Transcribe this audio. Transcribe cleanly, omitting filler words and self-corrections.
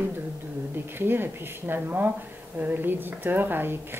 D'écrire. Et puis finalement, l'éditeur a écrit.